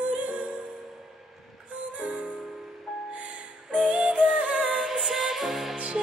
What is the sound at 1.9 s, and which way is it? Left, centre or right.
Music, right.